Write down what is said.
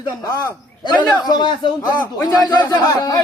হ্যাঁ। সবাই আছে, উনছে কিন্তু। ওই যে, ওই যে, ওই যে।